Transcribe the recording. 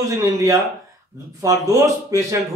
In India for those patients.